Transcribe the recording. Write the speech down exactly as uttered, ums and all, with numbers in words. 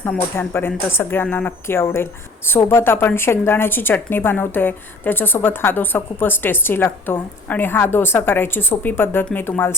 मोठ्यांपर्यंत सगळ्यांना नक्की आवडेल. सोबत आपण शेंगदाण्याची चटणी बनवतोय, त्याच्यासोबत हा डोसा खूपच टेस्टी लागतो. आणि हा डोसा करायची सोपी पद्धत मी तुम्हाला.